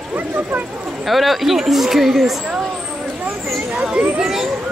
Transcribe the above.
Oh no, he's going this.